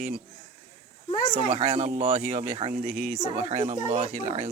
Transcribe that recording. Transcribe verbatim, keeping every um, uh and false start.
সুবহানাল্লাহি ওয়া বিহামদিহি, সুবহানাল্লাহিল।